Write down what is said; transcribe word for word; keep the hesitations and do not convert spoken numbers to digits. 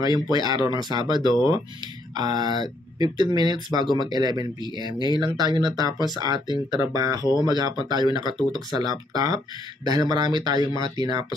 Ngayon po ay araw ng Sabado, at uh, fifteen minutes bago mag eleven p m. Ngayon lang tayo natapos sa ating trabaho. Maghapon tayo nakatutok sa laptop dahil marami tayong mga tinapos.